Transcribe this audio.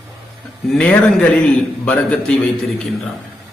நேரங்களில் பரக்கத்தை வைத்திருக்கின்றான்.